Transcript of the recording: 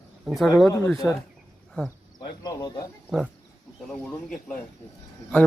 आणि सगळ्यात विषारी. हां. पाईप लावला होता. हां. त्याला ओढून घेतला. आणि.